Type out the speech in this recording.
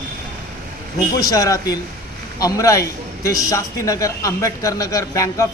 घुग्घुस शहरातील अमराई ते Shastrinagar, Ambedkar Nagar, bank of.